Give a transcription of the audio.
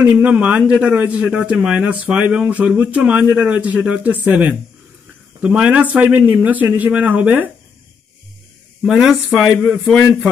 নিম্ন মান যেটা রয়েছে সেটা হচ্ছে -5 এবং সর্বোচ্চ মান যেটা রয়েছে সেটা হচ্ছে 7। তো -5-এর নিম্ন শ্রেণী সীমানা হবে -5.5।